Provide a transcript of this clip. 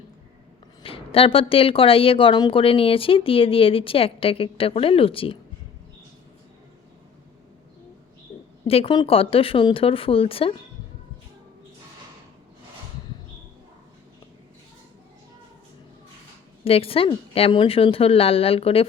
তারপর তেল কড়াইয়ে গরম করে নিয়েছি, দিয়ে দিয়ে দিচ্ছি একটা এক একটা করে লুচি। দেখুন কত সুন্দর ফুলছে। দেখছেন কেমন সুন্দর লাল লাল করে।